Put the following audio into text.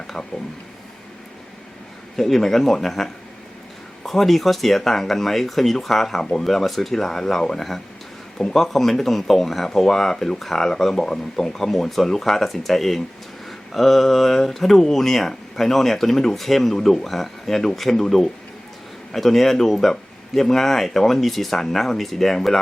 ครับผม อย่างอื่นเหมือนกันหมดนะฮะ ข้อดีข้อเสียต่างกันไหมเคยมีลูกค้าถามผมเวลามาซื้อที่ร้านเรานะฮะ ผมก็คอมเมนต์ไปตรงๆนะฮะเพราะว่าเป็นลูกค้าเราก็ต้องบอกกันตรงๆข้อมูลส่วนลูกค้าตัดสินใจเอง ถ้าดูเนี่ยภายนอกเนี่ยตัวนี้มันดูเข้มดูดุฮะเนี่ยดูเข้มดูดุ ไอ้ตัวนี้ดูแบบเรียบง่าย แต่ว่ามันมีสีสันนะมันมีสีแดงเวลา